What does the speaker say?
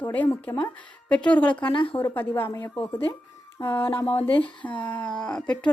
முக்கியமாக பெற்றோர்களுக்கான ஒரு பதிவாக அமைய போகுது. நாம் வந்து பெற்றோர்.